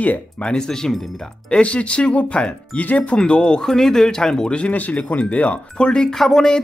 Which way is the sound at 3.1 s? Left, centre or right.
Centre.